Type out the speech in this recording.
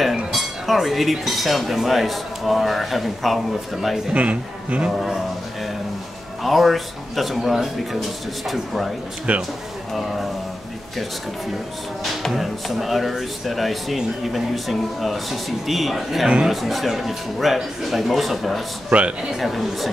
And probably 80% of the mice are having problem with the lighting. And ours doesn't run because it's just too bright. Yeah. It gets confused. And some others that I've seen, even using CCD cameras instead of infrared, like most of us, having the same.